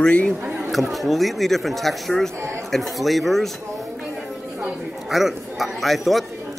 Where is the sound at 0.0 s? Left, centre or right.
Centre.